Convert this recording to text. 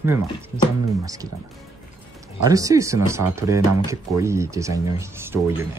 ムーマ。月見さんムーマ好きだな。アルセウスのさ、トレーナーも結構いいデザインの人多いよね。